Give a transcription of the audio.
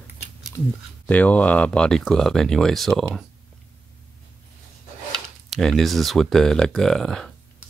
They all are body glove anyway, so. And this is with the like a.